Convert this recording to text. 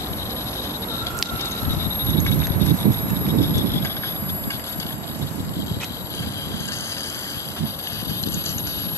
(no speech)